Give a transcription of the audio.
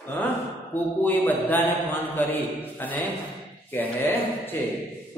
કુકુ એ બધાને ફોન કરી અને કહે છે.